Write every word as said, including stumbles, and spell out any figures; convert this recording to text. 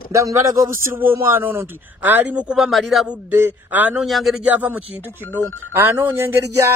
Balaga obusiru bw'omwana ono nti ali mu kubamalira budde, anoonya ngeri gy'ava mu kintu kino, anoonya engeri.